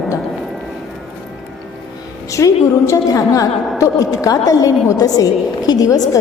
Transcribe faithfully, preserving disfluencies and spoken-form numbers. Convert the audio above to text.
होता. श्री गुरूंच्या ध्यानात तो इतका तल्लीन होत असे की दिवस.